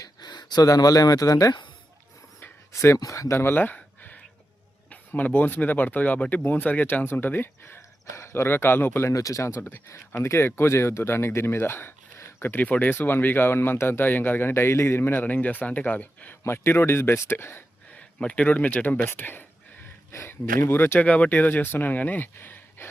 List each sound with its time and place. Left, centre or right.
0.0 s speech: left
2.7 s speech: left
3.4 s a sound: left
4.9 s speech: left
9.0 s speech: left
16.4 s speech: left
17.9 s speech: centre
19.0 s a sound: left
20.1 s speech: left
21.0 s speech: left